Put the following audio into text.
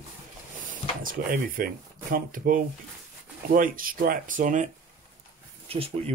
It's got everything. Comfortable, great straps on it. Just what you